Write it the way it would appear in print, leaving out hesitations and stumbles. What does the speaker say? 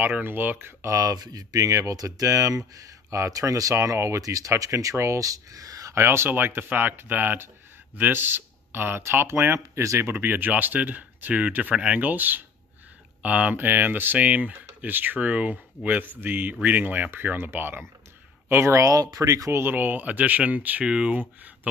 Modern look of being able to dim, turn this on all with these touch controls. I also like the fact that this top lamp is able to be adjusted to different angles. And the same is true with the reading lamp here on the bottom. Overall, pretty cool little addition to the